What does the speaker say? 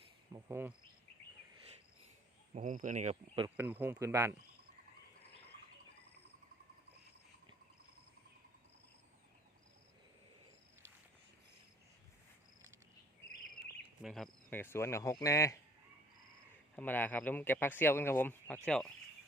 บักฮุ่ง บักฮุ่งพื้นนี่ก็เป็นบักฮุ่งพื้นบ้าน เบิ่งครับ ไปสวนกับฮกแน่ ธรรมดาครับ เดี๋ยวผมเก็บผักเสี้ยวกันครับผม ผักเสี้ยว